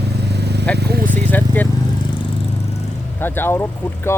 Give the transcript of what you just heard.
แพ็คคู่470,000ถ้าจะเอารถขุดก็